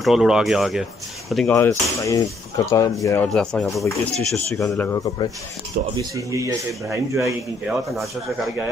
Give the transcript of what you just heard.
Petrol उड़ा के आ गया, पता नहीं कहाँ सफाई करता गया और ज़ैफ़ा यहाँ पर भाई इस्त्री शिस्त्री करने लगा कपड़े। तो अभी सीन यही है कि इब्राहिम जो है ये कहीं गया था, नाश्ता से करके आया।